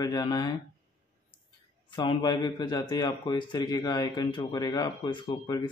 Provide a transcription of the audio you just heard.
पर जाना है। साउंड वाइब्रेट पर जाते ही आपको इस तरीके का आइकन शो करेगा। आपको इसको ऊपर की।